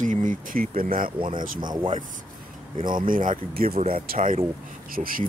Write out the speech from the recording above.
me keeping that one as my wife. You know what I mean? I could give her that title so she